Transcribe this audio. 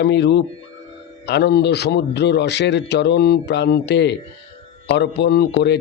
রূপ আনন্দ সমুদ্র রসের চরণ প্রান্তে অর্পণ করে।